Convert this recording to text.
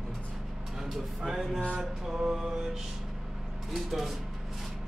And the final touch is done.